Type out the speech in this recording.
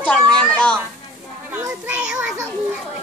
ចលនាម្ដង។